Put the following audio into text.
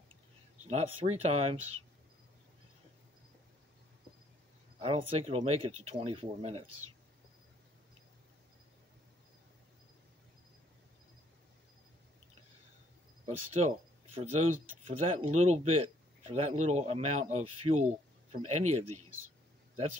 It's not 3 times. I don't think it'll make it to 24 minutes. But still, for that little bit, for that little amount of fuel from any of these, that's